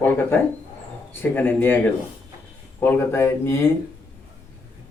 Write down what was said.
কলকাতায় সেখানে নিয়ে গেল। কলকাতায় নিয়ে।